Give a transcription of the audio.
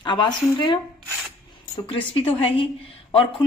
आवाज़ सुन रहे हैं आप? तो क्रिस्पी तो है ही और।